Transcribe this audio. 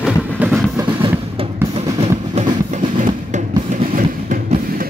(no speech)